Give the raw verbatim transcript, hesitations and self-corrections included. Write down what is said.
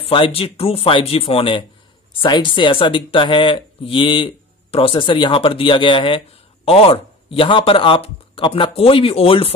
Five G true five G phone है। Side से ऐसा दिखता है, ये प्रोसेसर यहां पर दिया गया है और यहां पर आप अपना कोई भी ओल्ड।